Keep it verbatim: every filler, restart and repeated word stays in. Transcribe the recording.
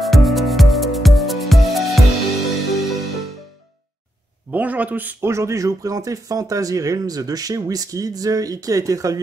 Bonjour à tous, aujourd'hui je vais vous présenter Fantasy Realms de chez WizKids et qui a été traduit.